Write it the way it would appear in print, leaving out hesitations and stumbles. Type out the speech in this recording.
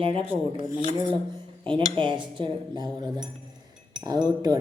Powder എന്നെങ്കിലുള്ളൂ അതിന്റെ taste ഉണ്ടാവുള്ളൂ. അത് ഇട്ട്.